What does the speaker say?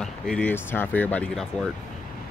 It is time for everybody to get off work.